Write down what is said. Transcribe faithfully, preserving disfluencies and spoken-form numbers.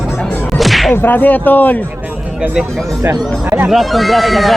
Ay, brother, tol. Magandang gabi, kamusta? Congrats, congrats, congrats.